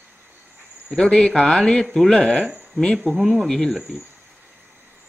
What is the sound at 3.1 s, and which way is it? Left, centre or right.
Speech, centre.